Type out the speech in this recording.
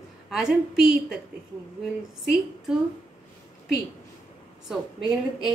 आज हम P तक देखेंगे। We'll see to P. So begin with A.